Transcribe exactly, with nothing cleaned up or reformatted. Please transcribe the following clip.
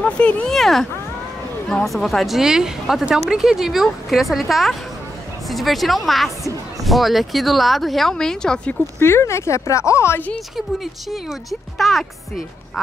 Uma feirinha. Nossa, vontade de ir. Ó, tem até um brinquedinho, viu? A criança ali tá se divertindo ao máximo. Olha, aqui do lado realmente, ó, fica o pier, né? Que é pra... Ó, gente, que bonitinho, de táxi.